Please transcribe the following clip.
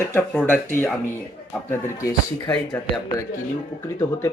একটা প্রোডাক্টই আমি আপনাদেরকে শিখাই যাতে আপনারা কিনে উপকৃত হতে।